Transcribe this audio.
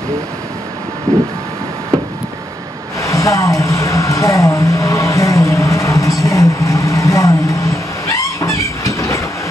5, 4, 3, 2, 1.